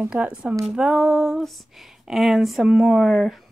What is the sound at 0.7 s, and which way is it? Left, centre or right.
Speech, centre.